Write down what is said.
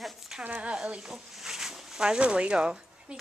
That's kind of illegal. Why is it illegal?